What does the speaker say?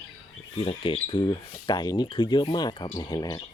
ที่สังเกตคือไก่นี่คือเยอะมากครับนี่เห็นไหมฮะ